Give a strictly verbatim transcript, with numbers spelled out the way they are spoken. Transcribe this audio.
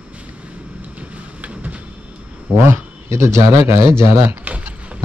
वाह, ये तो जारा का है, जारा।